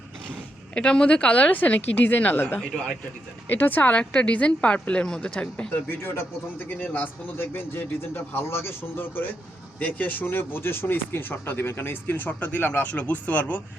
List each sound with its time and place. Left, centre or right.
0.7 s speech: centre
5.9 s speech: left
6.7 s speech: left